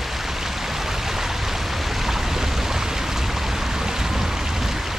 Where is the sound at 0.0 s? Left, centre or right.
Centre.